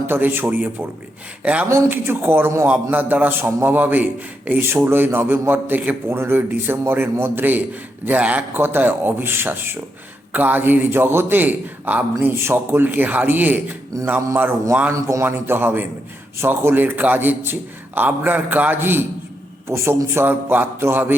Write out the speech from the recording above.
ছড়িয়ে পড়বে। এমন কিছু কর্ম আপনার দ্বারা সম্ভব হবে এই 16ই নভেম্বর থেকে 15ই ডিসেম্বরের মধ্যে, যা এক কথায় অবিশ্বাস্য। কাজের জগতে আপনি সকলকে হারিয়ে নাম্বার ওয়ান প্রমাণিত হবেন। সকলের কাজের চেয়ে আপনার কাজই প্রশংসার পাত্র হবে।